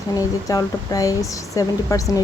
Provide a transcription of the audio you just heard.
এখানে এই যে চাউলটা প্রায় 70%